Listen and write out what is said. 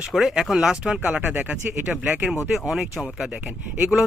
করে এখন last one কালারটা দেখাচ্ছি, এটা ব্ল্যাকের মধ্যে অনেক চমৎকার দেখেন। এগুলো।